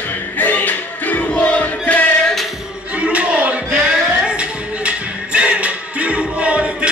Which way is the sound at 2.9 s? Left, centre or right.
Right.